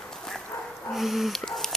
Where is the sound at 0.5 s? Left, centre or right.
Left.